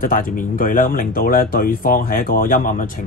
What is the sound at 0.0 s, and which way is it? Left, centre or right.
Speech, left.